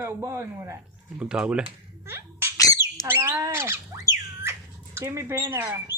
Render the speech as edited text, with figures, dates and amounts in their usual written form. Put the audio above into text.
อุบอยหมดแหละ บุตาบุเลย อะไร กินไม่เป็นอ่ะ